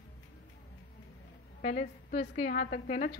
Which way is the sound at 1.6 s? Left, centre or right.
Left.